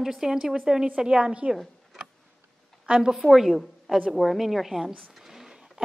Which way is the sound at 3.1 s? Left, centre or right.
Centre.